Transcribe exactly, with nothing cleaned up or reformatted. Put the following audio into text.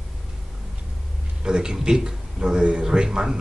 Lo de Kim Peek, lo de Rain Man.